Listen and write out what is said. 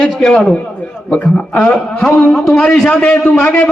જ કહેવાનું, હમ તુમ્હારી સાથે, તુમ આગે.